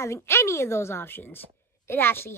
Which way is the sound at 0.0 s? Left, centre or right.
Left.